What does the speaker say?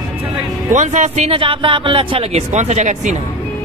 कौन सा सीन है जो आप ला अच्छा लगिस, कौन सा जगह का सीन है?